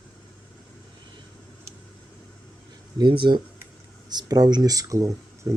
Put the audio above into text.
Лінза справжнє скло.